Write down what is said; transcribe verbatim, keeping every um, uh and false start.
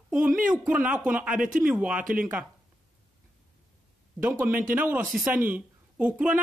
O min kurana kɔnɔ, a bɛ tɛmɛ waga kelen kan. Donc maintenant, wɔrɔ sisani o kurana.